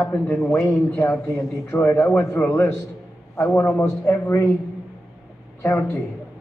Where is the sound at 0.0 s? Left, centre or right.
Left.